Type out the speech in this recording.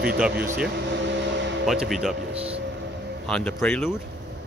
VWs here. Bunch of VWs. Honda Prelude.